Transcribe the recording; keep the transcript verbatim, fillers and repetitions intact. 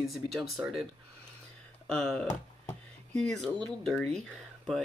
Needs to be jump-started. Uh, he's a little dirty, but